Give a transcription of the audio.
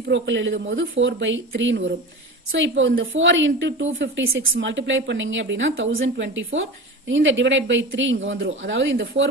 Reciprocal எழுதும் போது 4 by 3ன்னு வரும். ஸோ இப்போ இந்த 4 into 256 multiply பண்ணீங்க அப்படின்னா 1024. இந்த டிவைடட் பை 3 இங்கே வந்துடும். அதாவது இந்த 4.